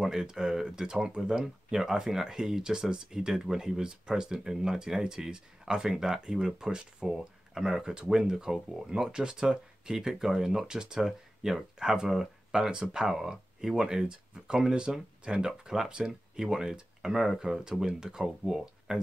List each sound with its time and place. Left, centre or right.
0.0 s speech: centre
7.1 s speech: centre